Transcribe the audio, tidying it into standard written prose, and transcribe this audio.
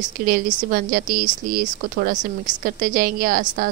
इसकी डेली से बन जाती है, इसलिए इसको थोड़ा सा मिक्स करते जाएंगे आस्ता।